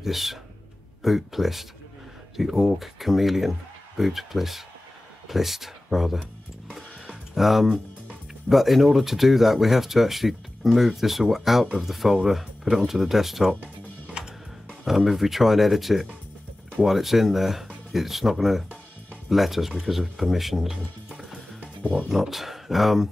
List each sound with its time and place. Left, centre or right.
0.0 s speech: centre
7.3 s speech: centre
14.2 s music: centre
14.9 s speech: centre